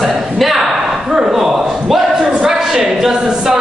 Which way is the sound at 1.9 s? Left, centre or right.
Centre.